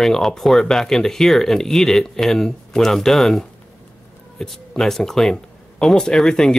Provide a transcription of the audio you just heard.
I'll pour it back into here and eat it, and when I'm done, it's nice and clean. Almost everything.